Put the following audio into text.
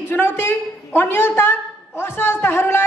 चुनौती, अन्यलता, असहजताहरूलाई।